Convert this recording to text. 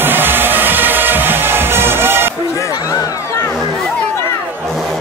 Yeah.